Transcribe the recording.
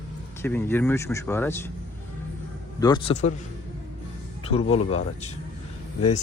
2023'müş bu araç. 4.0 turbolu bir araç.